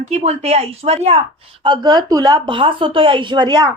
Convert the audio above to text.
की बोलते, ऐश्वर्या, अगं तुला भास होतोय ऐश्वर्या.